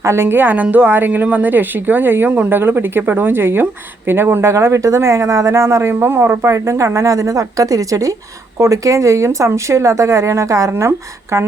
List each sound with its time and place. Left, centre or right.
0.0 s a woman's voice: right